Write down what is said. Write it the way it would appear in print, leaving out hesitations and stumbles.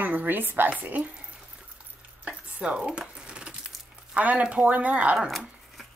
Really spicy. So, I'm gonna pour in there, I don't know.